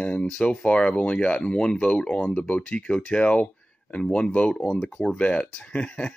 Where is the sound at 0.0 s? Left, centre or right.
Centre.